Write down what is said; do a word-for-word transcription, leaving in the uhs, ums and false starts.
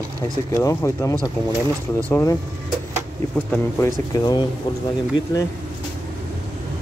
Ahí se quedó. Ahorita vamos a acomodar nuestro desorden. Y pues también por ahí se quedó un Volkswagen Beetle.